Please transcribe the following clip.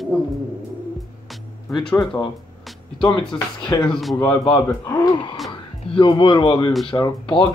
Vi čujete ovo? I Tomica se skenjao zbog ove babe. Jo, moram ovo da vidim još jednom.